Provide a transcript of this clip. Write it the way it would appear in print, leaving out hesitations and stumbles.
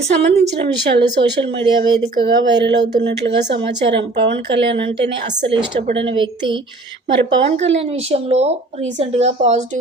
సంబంధించిన విషయాలు social media వేదికగా వైరల్ అవుతున్నట్లుగా సమాచారం. పవన్ కళ్యాణ్ అంటేనే అస్సలు ఇష్టపడని వ్యక్తి మరి పవన్ కళ్యాణ్ విషయంలో రీసెంట్గా పాజిటివ్.